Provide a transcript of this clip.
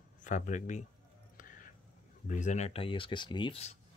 Fabric भी ब्रीजर net है। ये इसके स्लीव्स।